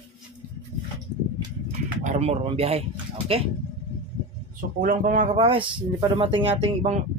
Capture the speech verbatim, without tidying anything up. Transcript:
Armor pambiyahe. Okay. So kulang pa mga kapawis, hindi pa dumating ating ibang.